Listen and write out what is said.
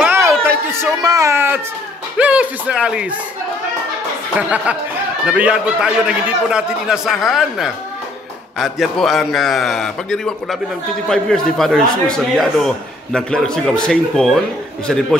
Wow! Thank you so much! Woo, Sister Alice! Nabigyan po tayo ng hindi po natin inasahan. At yan po ang pagdiriwang po namin ng 25 years ni Father Jesus Saliado ng Clerics of St. Paul. Isa din po.